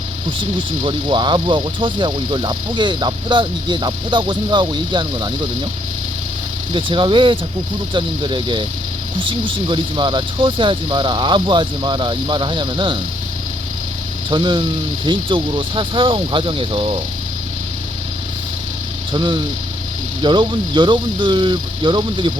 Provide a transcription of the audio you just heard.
굽신굽신거리고 아부하고 처세하고 이걸 이게 나쁘다고 생각하고 얘기하는 건 아니거든요. 근데 제가 왜 자꾸 구독자님들에게 굽신굽신거리지 마라, 처세하지 마라, 아부하지 마라 이 말을 하냐면은, 저는 개인적으로 살아온 과정에서 저는 여러분들이.